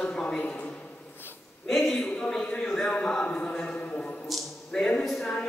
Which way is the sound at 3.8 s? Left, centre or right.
Left.